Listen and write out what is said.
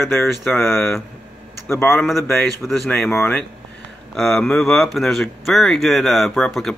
There's the bottom of the base with his name on it. Move up, and there's a very good replica.